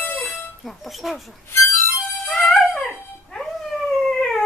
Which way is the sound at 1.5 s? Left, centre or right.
Left.